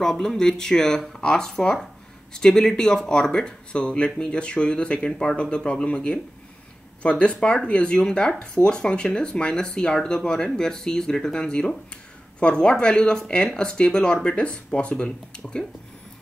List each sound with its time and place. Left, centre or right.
0.0 s speech: centre